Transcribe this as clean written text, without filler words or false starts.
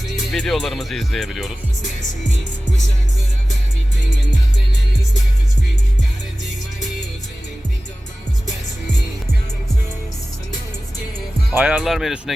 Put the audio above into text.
Videolarımızı izleyebiliyoruz. Ayarlar menüsüne